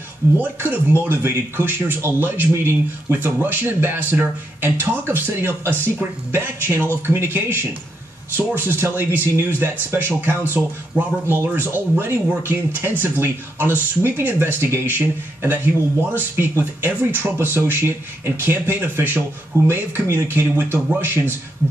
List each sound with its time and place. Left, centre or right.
0.4 s speech: right